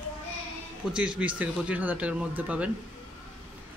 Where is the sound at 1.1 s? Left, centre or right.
Centre.